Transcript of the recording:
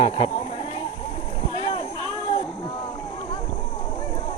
ากครับ